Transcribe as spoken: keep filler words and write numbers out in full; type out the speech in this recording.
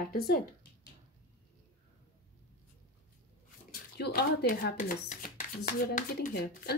That is it. You are their happiness. This is what I'm getting here. And